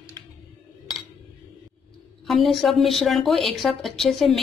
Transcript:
हमने सब मिश्रण को एक साथ अच्छे से मिक्स।